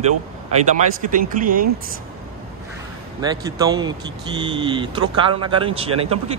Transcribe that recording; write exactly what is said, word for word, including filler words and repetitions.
Entendeu? Ainda mais que tem clientes, né, que, tão, que, que trocaram na garantia, né? Então por que